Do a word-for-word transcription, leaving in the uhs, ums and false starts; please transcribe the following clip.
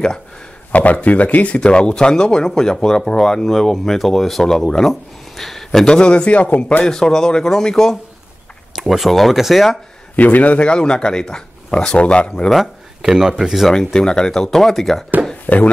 A partir de aquí, si te va gustando, bueno, pues ya podrás probar nuevos métodos de soldadura, ¿no? Entonces os decía, os compráis el soldador económico o el soldador que sea y os viene de regalo una careta para soldar, ¿verdad? Que no es precisamente una careta automática, es una